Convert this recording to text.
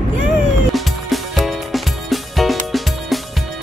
Yay!